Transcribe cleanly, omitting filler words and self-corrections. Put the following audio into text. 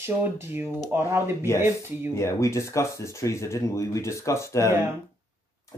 Showed you or how they behaved to you. Yeah, we discussed this, Teresa, didn't we? We discussed